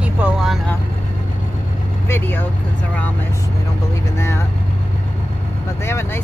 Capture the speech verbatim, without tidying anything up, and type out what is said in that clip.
People on a video because they're Amish. They don't believe in that. But they have a nice